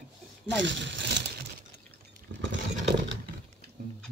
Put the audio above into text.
Маленький.